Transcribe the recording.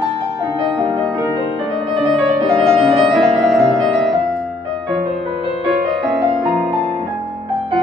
(no speech)